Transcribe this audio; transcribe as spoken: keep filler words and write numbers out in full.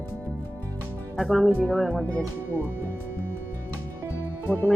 এখন আমি দিয়ে দেবো এর মধ্যে বেশ কিছু মশলা। প্রথমে।